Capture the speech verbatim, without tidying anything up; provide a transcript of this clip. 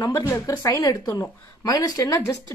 நம்பர்ல இருக்கிற சைன் எடுத்துடணும். Minus டென்னா just.